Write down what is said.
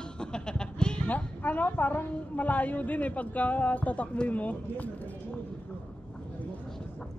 Ano, parang malayo din eh pagka tatakboy mo.